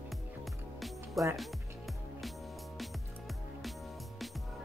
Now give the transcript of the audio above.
But